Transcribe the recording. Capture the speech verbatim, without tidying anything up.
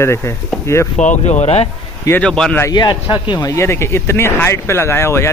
ये देखिए ये फॉग जो हो रहा है, ये जो बन रहा है, ये अच्छा क्यों है? ये देखिए इतनी हाइट पे लगाया हुआ है।